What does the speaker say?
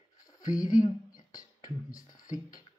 feeding it to his thick